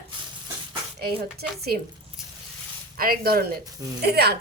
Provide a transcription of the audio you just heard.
এই হচ্ছে সিম, আরেক ধরনের।